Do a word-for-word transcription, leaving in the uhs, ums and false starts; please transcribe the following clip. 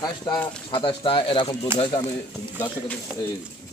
আঠাশটা সাতাশটা এরকম দুধ হয়েছে। আমি দর্শকের এই।